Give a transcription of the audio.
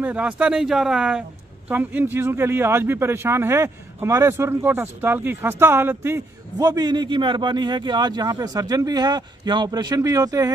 में रास्ता नहीं जा रहा है। तो हम इन चीज़ों के लिए आज भी परेशान हैं। हमारे सुरनकोट अस्पताल की खस्ता हालत थी, वो भी इन्हीं की मेहरबानी है कि आज यहाँ पे सर्जन भी है, यहाँ ऑपरेशन भी होते हैं।